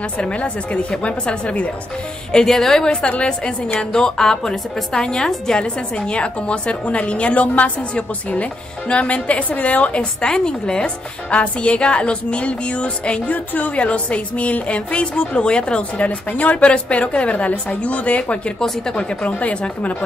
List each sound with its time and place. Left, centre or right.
0.2 s a woman's voice: left
2.3 s a woman's voice: centre; by 20.0 s left